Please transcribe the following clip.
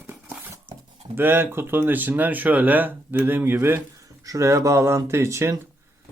Ve kutunun içinden şöyle dediğim gibi şuraya bağlantı için.